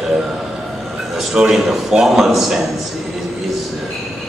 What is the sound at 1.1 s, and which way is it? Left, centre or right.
A man's voice, centre.